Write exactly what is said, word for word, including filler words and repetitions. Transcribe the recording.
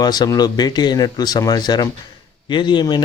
నివాసంలో భేటీ అయినట్లు సమాచారం. ఏది ఏమైనా.